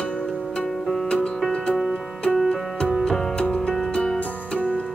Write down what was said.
(no speech)